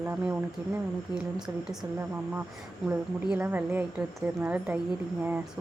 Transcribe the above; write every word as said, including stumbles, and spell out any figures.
எல்லாமே உனக்கு என்ன வேணும் கேளுன்னு சொல்லிட்டு சொல்ல, மாமா உங்களுக்கு முடியெல்லாம் வெள்ளையாயிட்டு வருதுனால டை அடிங்க.